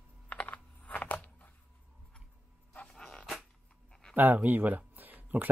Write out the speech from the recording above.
Ah oui, voilà. Donc